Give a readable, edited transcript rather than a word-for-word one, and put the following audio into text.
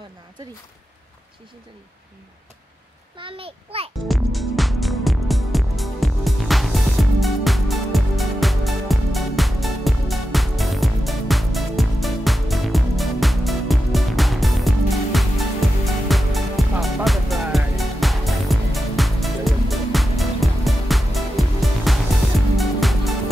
拿这里，星星这里，嗯。妈咪，喂。啊，butterfly。